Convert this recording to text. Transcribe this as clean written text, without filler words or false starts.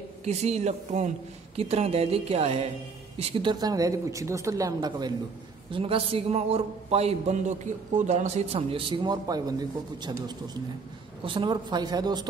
किसी इलेक्ट्रॉन की तरंगदैर्ध्य क्या है, इसकी तरंगदैर्ध्य पूछी दोस्तों, लैम्डा का वैल्यू। उसने कहा सिग्मा और पाई बंधों की को उदाहरण सहित समझे, सिग्मा और पाई बंधों को पूछा दोस्तों उसने। क्वेश्चन नंबर 5 है दोस्तों।